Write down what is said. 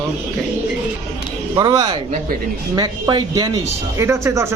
ওকে বড় ভাই, magpie Danish. এটা হচ্ছে দর্শক।